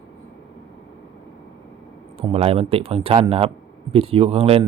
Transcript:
พวงมาลัย multifunction นะครับวิทยุเครื่องเล่น